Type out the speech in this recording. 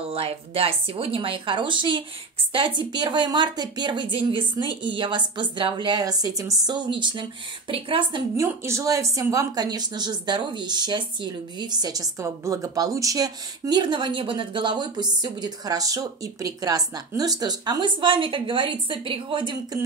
Life. Да, сегодня, мои хорошие, кстати, 1 марта, первый день весны, и я вас поздравляю с этим солнечным, прекрасным днем и желаю всем вам, конечно же, здоровья, счастья и любви, всяческого благополучия, мирного неба над головой, пусть все будет хорошо и прекрасно. Ну что ж, а мы с вами, как говорится, переходим к